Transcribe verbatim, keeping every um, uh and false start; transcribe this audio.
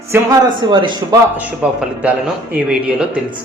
సింహరాశి వారి శుభ అశుభ ఫలితాలను ఈ వీడియోలో తెలుసు.